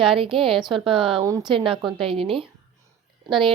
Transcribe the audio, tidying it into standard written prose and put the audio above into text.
ಜಾರಿಗೆ ಸ್ವಲ್ಪ ಹುಣಸೆಹಣ್ಣು ಹಾಕ್ಕೊತಾ ಇದ್ದೀನಿ. ನಾನು.